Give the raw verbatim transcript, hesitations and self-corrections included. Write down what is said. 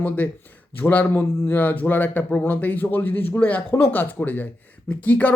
মধ্যে ঝোলার ঝোলার একটা প্রবণতা, এই সকল জিনিসগুলো এখনও কাজ করে যায়। কী কারণে?